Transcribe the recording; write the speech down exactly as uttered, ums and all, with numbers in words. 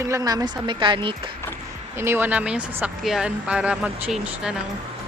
Lang namin sa mechanic. Iniwan namin yung sasakyan para mag-change na ng